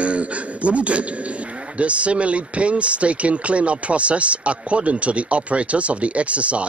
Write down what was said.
Polluted. The seemingly painstaking cleanup process, according to the operators of the exercise,